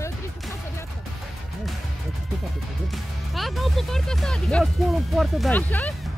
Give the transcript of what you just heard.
Eu trebuie să stau pe dreapta. Nu, pe parte, pe dreapta. A, nu, pe partea asta, adică... Mă, acolo în poartă dai. Așa?